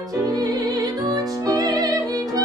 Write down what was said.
Дідочі.